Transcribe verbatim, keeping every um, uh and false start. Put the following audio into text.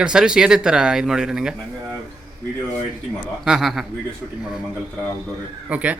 Service ಏದೇ ಥರ ಇದು ಮಾಡಿದ್ರಿ ನಿಮಗೆ? ನಂಗೆ ವಿಡಿಯೋ ಎಡಿಟಿಂಗ್ ಮಾಡುವ, ಹಾಂ ಹಾಂ ಹಾಂ ವಿಡಿಯೋ ಶೂಟಿಂಗ್ ಮಾಡುವ, ಮಂಗಲ್ತರ ಔಟ್ಡೋರ್. ಓಕೆ.